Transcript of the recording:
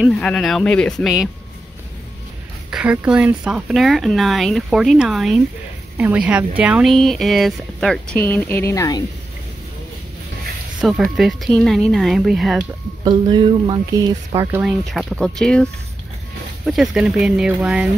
I don't know, maybe it's me. Kirkland softener, $9.49. And we have Downy is $13.89. So for $15.99, we have Blue Monkey Sparkling Tropical Juice, which is going to be a new one.